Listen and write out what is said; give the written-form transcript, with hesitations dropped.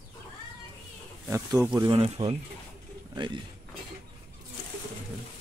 এত পরিমাণে ফল। এই যে।